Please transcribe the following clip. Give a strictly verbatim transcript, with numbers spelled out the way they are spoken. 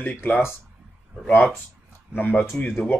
Class route. Number two is the work.